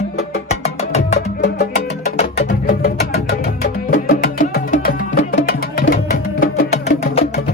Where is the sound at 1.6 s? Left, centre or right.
Left.